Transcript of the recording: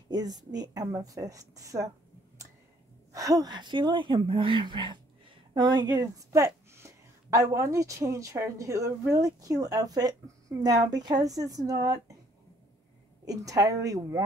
Is the Amethyst. So, oh, I feel like I'm out of breath. Oh my goodness. But I want to change her into a really cute outfit. Now, because it's not entirely warm.